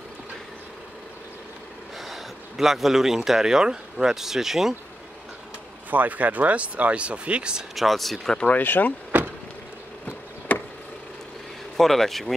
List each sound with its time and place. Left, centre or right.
2.0 s speech: centre
5.9 s speech: right
7.7 s speech: centre
8.5 s speech: left
10.5 s a sound: left
11.7 s speech: centre